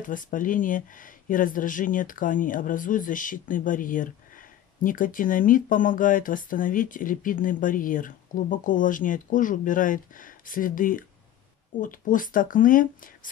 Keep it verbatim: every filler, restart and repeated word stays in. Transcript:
Воспаление и раздражение тканей, образует защитный барьер. Никотинамид помогает восстановить липидный барьер, глубоко увлажняет кожу, убирает следы от постакне.